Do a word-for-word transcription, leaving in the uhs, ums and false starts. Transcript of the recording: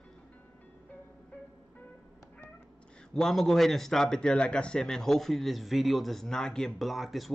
Well, I'm gonna go ahead and stop it there. Like I said, man, hopefully this video does not get blocked. This